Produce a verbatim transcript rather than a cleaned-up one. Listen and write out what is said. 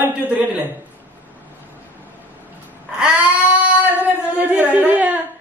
One two three കണ്ടില്ലേ? ആ, ശരിയാ.